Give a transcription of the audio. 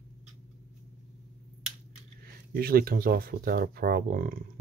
Usually comes off without a problem.